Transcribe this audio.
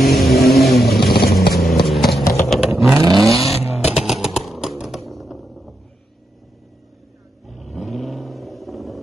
(no speech)